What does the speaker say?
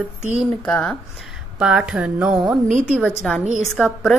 3 का पाठ 9 नीति वचनानि, इसका प्रश्न।